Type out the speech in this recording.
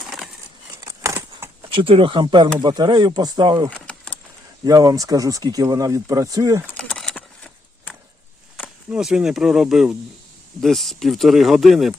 4 амперну батарею поставив. Я вам скажу, скільки вона відпрацює. Ну, ось він і проробив десь 1,5 години.